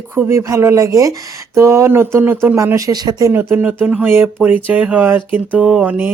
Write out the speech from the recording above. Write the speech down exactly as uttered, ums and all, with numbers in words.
খুবই ভালো লাগে। তো নতুন নতুন মানুষের সাথে নতুন নতুন হয়ে পরিচয় হওয়ার কিন্তু অনেক।